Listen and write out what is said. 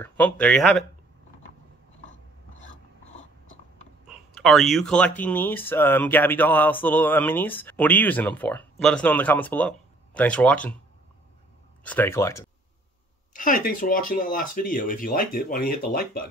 Well, there you have it. Are you collecting these Gabby Dollhouse little minis? What are you using them for? Let us know in the comments below. Thanks for watching. Stay collected. Hi, thanks for watching that last video. If you liked it, why don't you hit the like button?